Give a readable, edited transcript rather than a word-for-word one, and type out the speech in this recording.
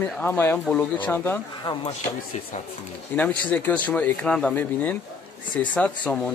Ҳамаям бологи чандан? Ҳамаш ҳами 300 сомонӣ. Инами чизе ки шумо экранда мебинен, 300 сомонӣ.